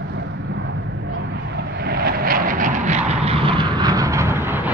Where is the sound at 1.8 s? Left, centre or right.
Right.